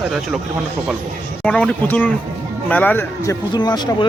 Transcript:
এটা হচ্ছে লক্ষ্মীর ভাণ্ডার প্রকল্প। মোটামুটি পুতুল মেলার যে পুতুল নাচটা।